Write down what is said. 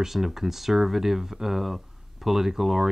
Person of conservative political